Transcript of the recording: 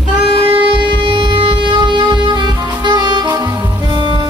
(no speech)